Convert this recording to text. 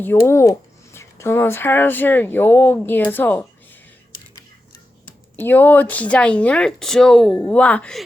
저는 사실 여기에서 요 디자인을 좋아.